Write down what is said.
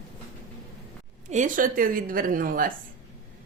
І що ти відвернулась?